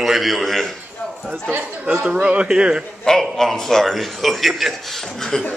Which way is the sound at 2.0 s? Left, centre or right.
Right.